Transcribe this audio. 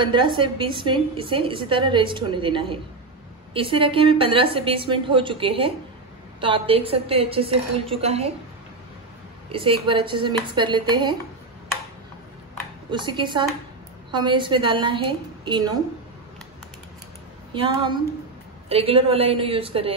15 से 20 मिनट इसे इसी तरह रेस्ट होने देना है। इसे रखे में 15 से 20 मिनट हो चुके हैं। तो आप देख सकते हैं अच्छे से फूल चुका है। इसे एक बार अच्छे से मिक्स कर लेते हैं। उसी के साथ हमें इसमें डालना है इनो। यहाँ हम रेगुलर वाला इनो यूज़ कर रहे हैं।